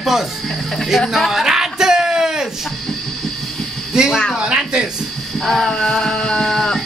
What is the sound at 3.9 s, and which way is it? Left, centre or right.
Speech, centre.